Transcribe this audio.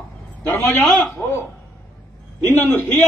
ಧರ್ಮಜ, ನಿನ್ನನ್ನು.